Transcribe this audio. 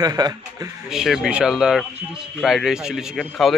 সে বিশালদার fried rice chilli chicken খাও।